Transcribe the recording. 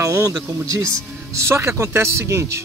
Onda, como diz. Só que acontece o seguinte.